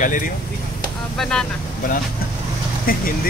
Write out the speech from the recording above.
क्या ले रही हो? बनाना। बनाना। हिंदी।